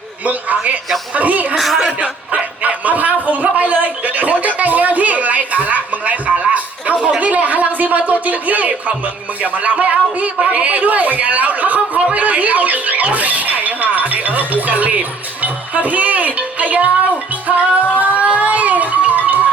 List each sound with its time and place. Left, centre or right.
0.3 s speech: right
1.5 s speech: centre
2.0 s a man's voice: right
12.1 s a sound: right
14.8 s speech: right
17.5 s music: right